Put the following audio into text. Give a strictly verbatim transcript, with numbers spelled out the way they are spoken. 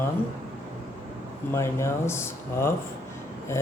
One minus half.